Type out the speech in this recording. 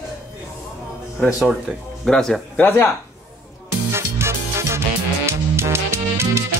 Resorte. Gracias. Gracias.